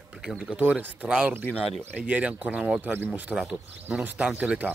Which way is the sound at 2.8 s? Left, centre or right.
Right.